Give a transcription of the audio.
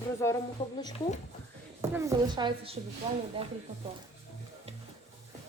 Прозорому каблучку. Нам залишається ще буквально декілька пар.